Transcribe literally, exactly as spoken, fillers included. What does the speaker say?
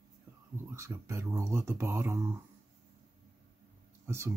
It looks like a bedroll at the bottom with some